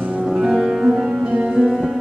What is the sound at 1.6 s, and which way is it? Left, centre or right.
Music, centre.